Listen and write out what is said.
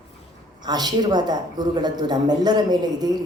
ಆಶೀರ್ವಾದ ಗುರುಗಳದ್ದು ನಮ್ಮೆಲ್ಲರ ಮೇಲೆ ಇದೇ.